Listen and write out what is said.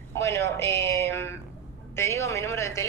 Bueno, te digo mi número de teléfono.